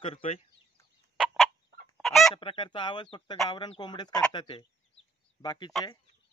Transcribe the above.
करतोय. अशा प्रकारचा आवाज फक्त गावरान कोंबडेच करतात ते, बाकीचे.